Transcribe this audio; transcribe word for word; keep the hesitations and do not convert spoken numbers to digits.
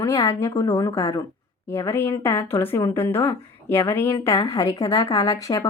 ఆజ్ఞకు లోనుకారు. ఎవరి ఇంట తులసి ఉంటుందో, ఎవరి ఇంట హరికథా కాలక్షేపం.